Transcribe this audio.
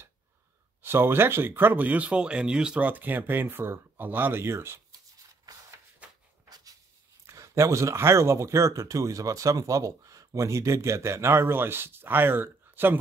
So it was actually incredibly useful and used throughout the campaign for a lot of years. That was a higher level character, too. He's about 7th level when he did get that. Now I realize higher 7th